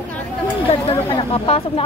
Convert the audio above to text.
Papasok na.